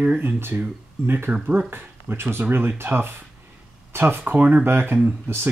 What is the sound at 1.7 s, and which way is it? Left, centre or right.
Speech, right.